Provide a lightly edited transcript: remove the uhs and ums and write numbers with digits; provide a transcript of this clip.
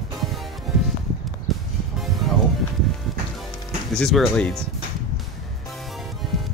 No. This is where it leads.